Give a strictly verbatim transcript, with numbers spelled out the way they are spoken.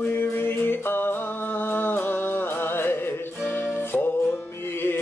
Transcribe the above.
Weary eyes for me.